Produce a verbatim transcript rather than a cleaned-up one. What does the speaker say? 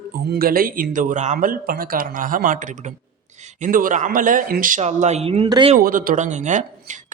உங்களை இந்த ஒரு அமல் பணக்காரனாக மாற்றிவிடும். இந்த ஒரு அமலை இன்ஷா அல்லாஹ் இன்றே ஓத தொடங்குங்க.